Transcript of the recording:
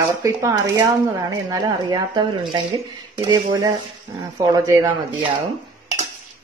എല്ലാവർക്കും ഇപ്പം അറിയാവുന്നതാണ്, എന്നാലും അറിയാത്തവരുണ്ടെങ്കിൽ ഇതേപോലെ ഫോളോ ചെയ്താൽ മതിയാവും.